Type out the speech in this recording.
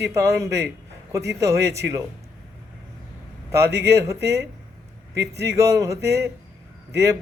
প্রারম্ভে কথিত হয়েছিল। তাদিগের হতে, পিতৃগণ হতে, দেব।